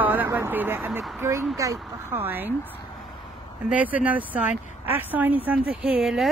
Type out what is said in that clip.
That won't be there. And the green gate behind. And there's another sign. Our sign is under here, look.